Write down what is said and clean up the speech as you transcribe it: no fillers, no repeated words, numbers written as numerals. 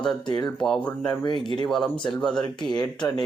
மாதத்தில் பௌர்ணமி கிரிவலம் செல்வதற்கு ஏற்ற.